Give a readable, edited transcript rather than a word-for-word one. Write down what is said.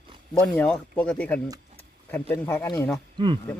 บ่เหนียวปกติคันเป็นผักอันนี้เนาะ